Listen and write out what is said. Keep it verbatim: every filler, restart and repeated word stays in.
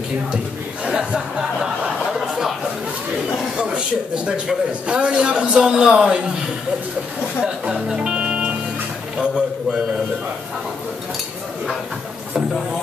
Q D. Oh shit, this next one is. Only happens online. I'll work a way around it.